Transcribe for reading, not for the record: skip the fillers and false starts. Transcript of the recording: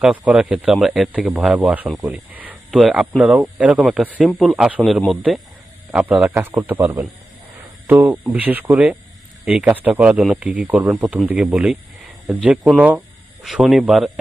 কাজ করার ক্ষেত্রে আমরা এর থেকে ভয়াবহ আসন করি। তো আপনারাও এরকম একটা সিম্পল আসনের মধ্যে আপনারা কাজ করতে পারবেন। তো বিশেষ করে এই কাজটা করার জন্য কি কি করবেন প্রথম থেকে বলি। যে কোনো শনিবার।